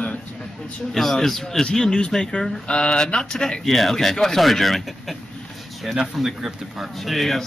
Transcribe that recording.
Is he a newsmaker? Not today. Yeah, okay. Please, go ahead, Sorry, Jeremy. Yeah, enough from the grip department. There you go.